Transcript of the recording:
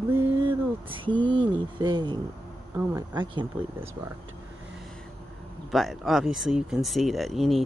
Little teeny thing. Oh my, I can't believe this worked. But obviously you can see that you need